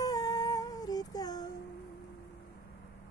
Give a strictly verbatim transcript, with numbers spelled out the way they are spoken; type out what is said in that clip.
Let it go.